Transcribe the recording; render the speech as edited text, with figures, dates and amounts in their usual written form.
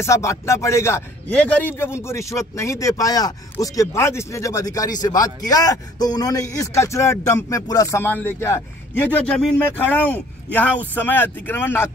पैसा बांटना पड़ेगा। ये गरीब जब उनको रिश्वत नहीं दे पाया, उसके बाद इसने जब अधिकारी से बात किया तो उन्होंने इस कचरा डंप में पूरा सामान लेके आया। ये जो जमीन में खड़ा हूं, यहाँ उस समय अतिक्रमण।